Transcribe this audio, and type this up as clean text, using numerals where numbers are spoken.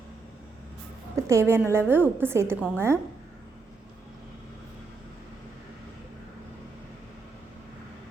இப்போ தேவையான அளவு உப்பு சேர்த்துக்கோங்க.